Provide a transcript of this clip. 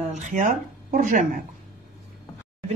الخيار ونرجع معكم.